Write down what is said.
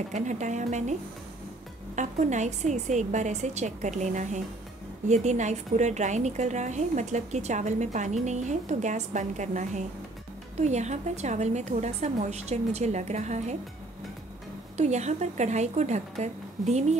ढक्कन हटाया मैंने। आपको नाइफ़ से इसे एक बार ऐसे चेक कर लेना है। यदि नाइफ़ पूरा ड्राई निकल रहा है, मतलब कि चावल में पानी नहीं है, तो गैस बंद करना है। तो यहाँ पर चावल में थोड़ा सा मॉइस्चर मुझे लग रहा है। तो यहाँ पर कढ़ाई को ढककर धीमी